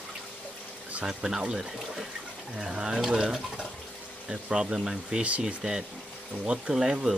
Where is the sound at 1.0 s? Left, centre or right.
Centre.